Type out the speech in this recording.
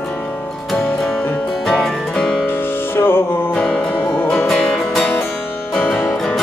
That won't show.